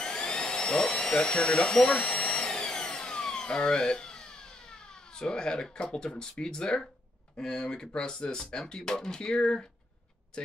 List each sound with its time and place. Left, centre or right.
0.0 s vacuum cleaner: centre
7.3 s speech: centre